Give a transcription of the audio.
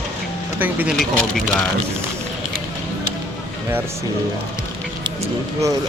Ito yung binili ko, bigas. Merci.